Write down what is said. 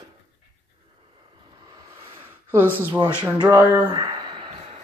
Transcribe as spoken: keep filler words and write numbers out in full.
So this is washer and dryer.